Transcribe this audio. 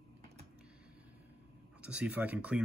To see if I can clean